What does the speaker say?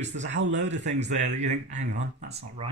There's a whole load of things there that you think, hang on, that's not right.